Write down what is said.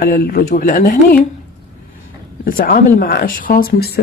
على الرجوع، لأن هني نتعامل مع أشخاص.